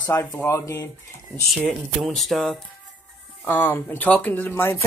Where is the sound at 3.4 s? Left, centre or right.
Left.